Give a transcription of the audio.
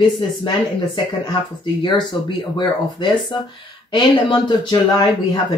Businessmen in the second half of the year, so be aware of this. In the month of July, we have a